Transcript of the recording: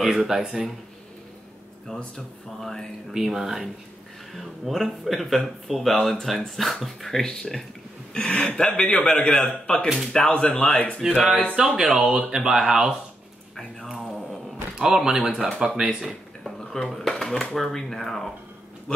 Cookies with icing. That was divine. Be mine. What an eventful Valentine's celebration. That video better get a fucking 1,000 likes. You guys, don't get old and buy a house. I know. All our money went to that fuck Macy. And look where we now.